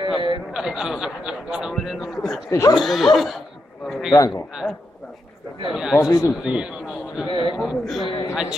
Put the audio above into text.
Stiamo vedendo. Franco, copri tutto.